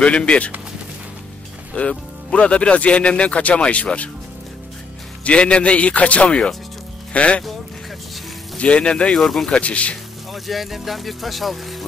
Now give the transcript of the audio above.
Bölüm 1. Burada biraz cehennemden kaçamayış var. Cehennemden iyi kaçamıyor. He? Cehennemden yorgun kaçış. Ama cehennemden bir taş aldık.